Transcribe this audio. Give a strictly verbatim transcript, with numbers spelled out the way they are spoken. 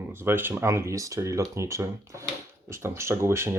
Z wejściem Anwis, czyli lotniczym. Już tam w szczegóły się nie